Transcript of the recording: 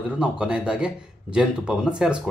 ನಾವು ಕೊನೆಯದಾಗಿ ಜೇನುತುಪ್ಪವನ್ನು ಸೇರಿಸ್ಕೊಳ್ಳಿ.